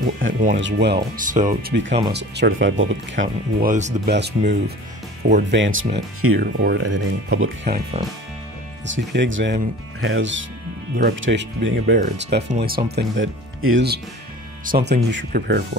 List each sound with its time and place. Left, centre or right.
0.2 s speech: centre
7.6 s speech: centre
8.8 s speech: right